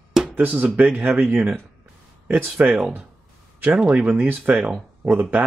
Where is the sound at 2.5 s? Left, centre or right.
Centre.